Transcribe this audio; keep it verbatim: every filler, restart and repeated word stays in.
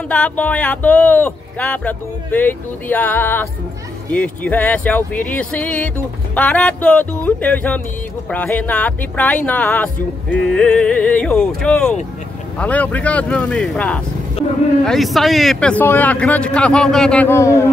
Da boiador, cabra do peito de aço, que estivesse oferecido para todos meus amigos, para Renato e para Inácio. Ei, ô, show! Valeu, obrigado, meu amigo. Abraço. É isso aí, pessoal, é a grande cavalgada agora.